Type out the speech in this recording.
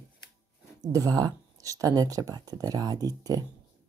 2. Šta ne trebate da radite.